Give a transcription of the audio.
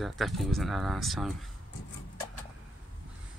That definitely wasn't there last time.